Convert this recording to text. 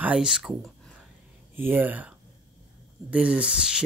High School. Yeah, this is.